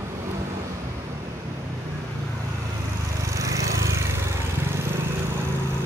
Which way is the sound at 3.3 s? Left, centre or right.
Right.